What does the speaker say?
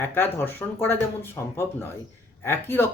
একা ধর্ষণ করা যেমন সম্ভব নয়, একই রকম।